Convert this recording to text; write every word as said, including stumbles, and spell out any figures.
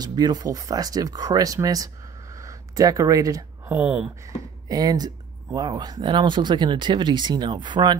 Beautiful festive Christmas decorated home. And wow, that almost looks like a nativity scene out front.